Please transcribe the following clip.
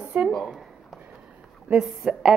This